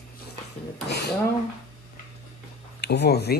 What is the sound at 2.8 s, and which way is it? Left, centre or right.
Speech, left.